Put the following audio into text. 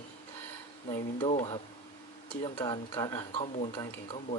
ใน Windows ครับ ที่ต้องการการอ่านข้อมูลการเขียนข้อมูล